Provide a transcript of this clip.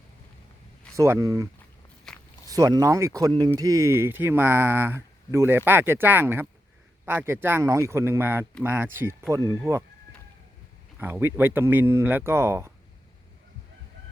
ส่วนน้องอีกคนหนึ่งที่มาดูแลป้าแกจ้างนะครับ ป้าแกจ้างน้องอีกคนหนึ่งมาฉีดพ่นพวก วิตามินแล้วก็